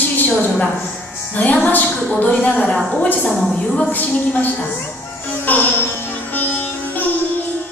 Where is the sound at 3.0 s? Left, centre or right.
Left.